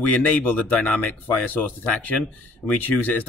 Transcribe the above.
We enable the dynamic fire source detection and we choose it as